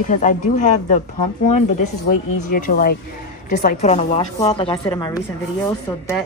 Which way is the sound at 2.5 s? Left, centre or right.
Left.